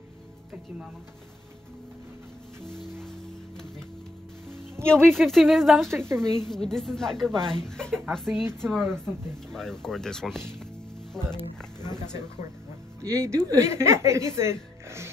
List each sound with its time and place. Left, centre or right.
4.5 s music: right
5.1 s speech: centre
5.9 s speech: right
6.3 s a woman's voice: centre
8.3 s speech: right
8.5 s a woman's voice: centre
13.0 s speech: right